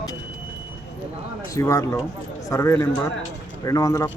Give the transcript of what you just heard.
శివార్లో survey number 200.